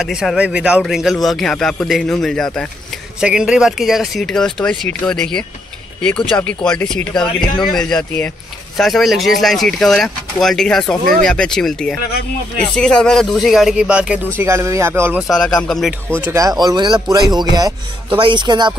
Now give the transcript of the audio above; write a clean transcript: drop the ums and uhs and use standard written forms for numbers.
साथ ही साथ भाई without wrinkle work यहाँ पे आपको देखने को मिल जाता है। सेकेंडरी बात की जाएगा सीट कवर्स, तो भाई सीट कवर देखिए, ये कुछ आपकी quality seat cover की देखने को मिल जाती है। साथ साथ भाई luxurious line seat cover है, क्वालिटी के साथ सॉफ्टनेस भी यहाँ पे अच्छी मिलती है। इसी के साथ भाई अगर दूसरी गाड़ी की बात करें, दूसरी गाड़ी में भी यहाँ पे ऑलमोस्ट सारा काम कंप्लीट हो चुका है, ऑलमोस्ट मतलब पूरा ही हो गया है। तो भाई इसके अंदर आपको